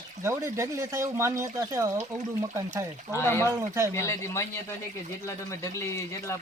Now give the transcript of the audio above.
જવડી ઢગલી થાય એવું માન્યતા છે, અવડું મકાન થાય, અવડા માળનું થાય. પહેલેથી માન્યતા છે કે જેટલા તમે ઢગલી જેટલા.